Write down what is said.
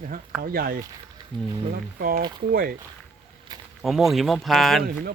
นะฮะเขาใหญ่ มะละกอกล้วย มะม่วงหิมพานต์ มะม่วงหิม